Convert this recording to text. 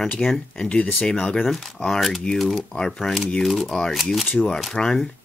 Front again and do the same algorithm, R, U, R prime, U, R, U2, R prime.